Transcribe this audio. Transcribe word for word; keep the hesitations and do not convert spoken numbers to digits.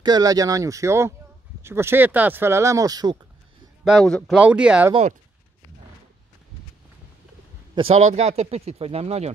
Kör legyen, anyus, jó? És akkor sétálsz fele, lemossuk. Behúzom. Klaudia el volt? De szaladgált egy picit, vagy nem nagyon?